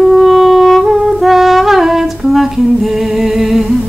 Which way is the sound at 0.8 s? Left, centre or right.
Centre.